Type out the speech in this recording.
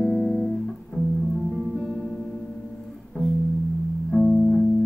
(no speech)